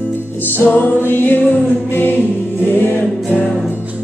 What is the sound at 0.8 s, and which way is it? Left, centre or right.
Music, left.